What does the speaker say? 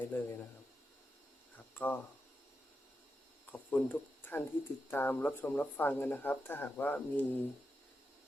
เลยนะครับ ครับก็ ขอบคุณทุกท่านที่ติดตามรับชมรับฟังกันนะครับ ถ้าหากว่ามี